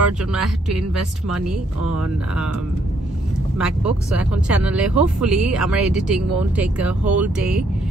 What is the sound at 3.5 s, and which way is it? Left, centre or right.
Speech, centre.